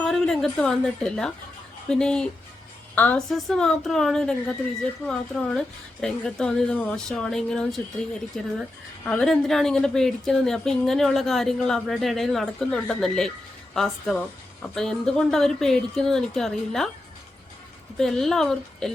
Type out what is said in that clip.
ആരും രംഗത്ത് വന്നിട്ടില്ല. പിന്നെ ഈ RSS മാത്രമാണ് രംഗത്ത്, BJP മാത്രമാണ് രംഗത്ത് വന്ന് ഇത് മോശമാണ്, ഇങ്ങനെ ഒന്നും ചിത്രീകരിക്കരുത്, അവരെന്തിനാണ് ഇങ്ങനെ പേടിക്കുന്നത്? അപ്പം ഇങ്ങനെയുള്ള കാര്യങ്ങൾ അവരുടെ ഇടയിൽ നടക്കുന്നുണ്ടെന്നല്ലേ വാസ്തവം. അപ്പം എന്തുകൊണ്ട് അവർ പേടിക്കുന്നത് എനിക്കറിയില്ല. അപ്പം എല്ലാവരും.